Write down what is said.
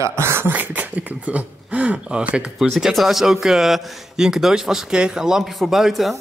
Ja, kijk hem dan. Oh, gekke poes. Ik heb trouwens ook hier een cadeautje vast gekregen. Een lampje voor buiten.